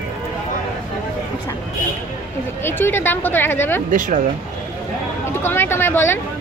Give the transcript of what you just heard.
আচ্ছা, এই চুড়িটার দাম কত রাখা যাবে? 150 টাকা। একটু কমায় টমায় বলেন।